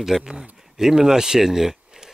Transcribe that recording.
Именно осенние.